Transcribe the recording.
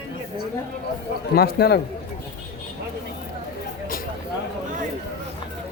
মাছ নেওয়া লাগবে।